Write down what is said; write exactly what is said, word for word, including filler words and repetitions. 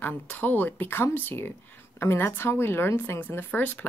Until it becomes you. I mean, that's how we learn things in the first place.